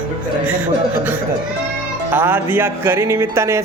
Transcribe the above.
आज या करी निमित्ताने.